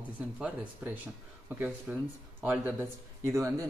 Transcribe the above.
Oxygen for respiration. Okay students, all the best. இது வந்து.